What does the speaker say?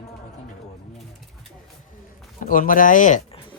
มันโอนบ่ได้